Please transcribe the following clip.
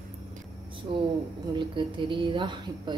So உங்களுக்கு தெரியுதா இப்போ?